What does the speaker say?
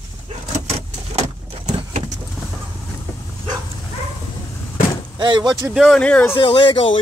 Hey, what you're doing here is illegal.